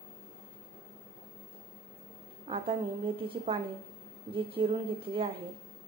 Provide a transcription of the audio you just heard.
आता मी मेथीची पाने जी चिरून घेतलेली आहे.